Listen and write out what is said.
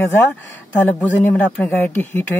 যায়, তাহলে বুঝে নেবেন আপনার গাড়িটি হিট হয়ে।